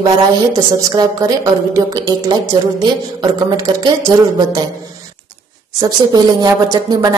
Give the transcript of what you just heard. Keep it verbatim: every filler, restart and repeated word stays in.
बार आए हैं तो सब्सक्राइब करें और वीडियो को एक लाइक जरूर दें और कमेंट करके जरूर बताएं। सबसे पहले यहाँ पर चटनी बना।